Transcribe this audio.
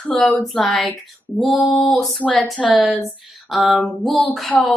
Clothes like wool sweaters, wool coats.